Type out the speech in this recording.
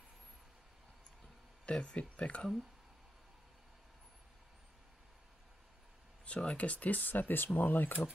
David Beckham. So I guess this set is more like a